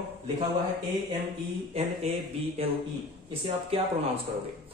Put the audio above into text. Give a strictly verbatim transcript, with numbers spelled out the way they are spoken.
लिखा हुआ है A M E N A B L E, इसे आप क्या प्रोनाउंस करोगे?